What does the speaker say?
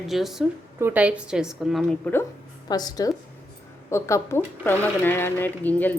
Juice 2 types చేసుకుందాం. ఇప్పుడు first ఒక కప్పు ప్రొమోగ్రానేట్ గింజలు.